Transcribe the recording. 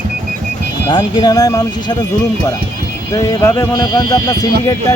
ধান কিনা নাই, মানুষের সাথে জুলুম করা। তো এভাবে মনে করেন যে আপনার সিন্ডিকেটটা।